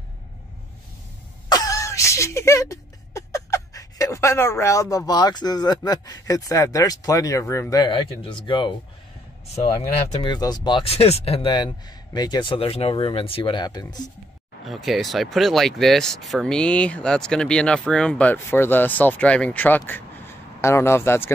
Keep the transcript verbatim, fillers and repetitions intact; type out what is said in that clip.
Oh, shit! It went around the boxes and then it said, there's plenty of room there. I can just go. So I'm gonna have to move those boxes and then make it so there's no room and see what happens. Okay, so I put it like this. For me, that's gonna be enough room, but for the self-driving truck, I don't know if that's gonna